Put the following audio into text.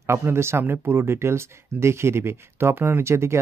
আপনাদের সামনে পুরো ডিটেলস দেখিয়ে দিবে। তো আপনারা নিচের দিকে।